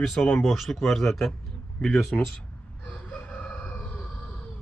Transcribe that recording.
Bir salon boşluk var zaten, biliyorsunuz.